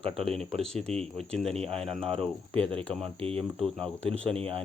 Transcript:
కట్టలేని పరిస్థితి వచ్చిందని ఆయన అన్నారు. పేదరికం అంటే ఏమిటో నాకు తెలుసని ఆయన.